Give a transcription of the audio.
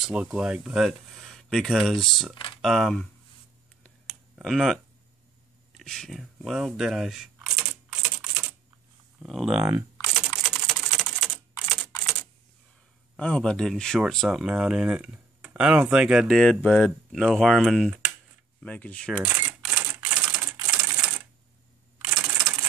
Look like, but because I'm not well, did I hold on. I hope I didn't short something out in it. I don't think I did, but no harm in making sure.